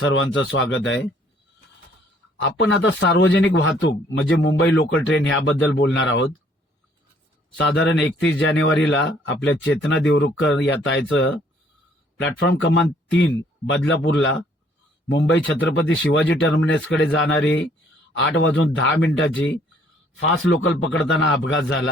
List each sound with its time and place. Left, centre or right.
0.0 s a man's voice: left
2.4 s a man's voice: left
7.6 s a man's voice: left